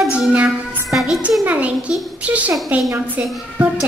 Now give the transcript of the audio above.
Godzina. Zbawiciel maleńki przyszedł tej nocy.